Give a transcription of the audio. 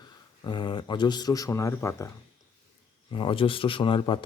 অজস্র সোনার পাতা, অজস্র সোনার পাতা।